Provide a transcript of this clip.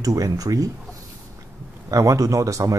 2 and 3. I want to know the